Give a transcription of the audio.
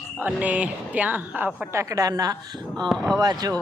અને ત્યાં આ ફટાકડાના અવાજો.